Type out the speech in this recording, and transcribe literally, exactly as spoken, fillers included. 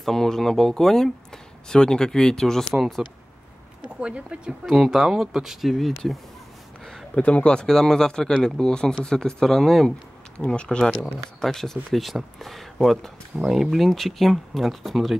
Там уже на балконе. Сегодня, как видите, уже солнце уходит потихоньку. Ну, там вот почти, видите. Поэтому классно. Когда мы завтракали, было солнце с этой стороны, немножко жарило нас. А так сейчас отлично. Вот мои блинчики. Я тут, смотрите.